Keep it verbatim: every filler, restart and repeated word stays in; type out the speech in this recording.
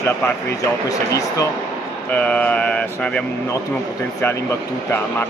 La parte di gioco si è visto, eh, abbiamo un ottimo potenziale in battuta, ma